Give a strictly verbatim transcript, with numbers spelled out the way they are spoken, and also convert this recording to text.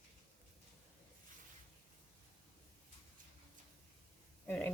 I